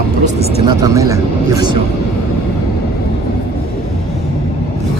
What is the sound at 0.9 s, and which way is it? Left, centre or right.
Speech, centre.